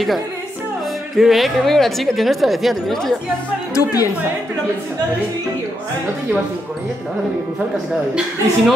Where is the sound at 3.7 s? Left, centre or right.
Left.